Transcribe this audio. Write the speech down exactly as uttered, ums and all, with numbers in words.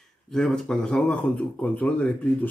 Entonces, cuando estamos bajo control del Espíritu